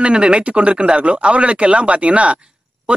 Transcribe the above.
என்று நினைத்துக் கொண்டிருக்கின்றார்களோ அவர்களுக்கெல்லாம் பாத்தீங்கன்னா ஒரு